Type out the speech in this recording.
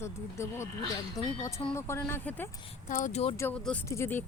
তো দুধ দেবো, দুধ একদমই পছন্দ করে না খেতে, তাও জোর জবরদস্তি যদি।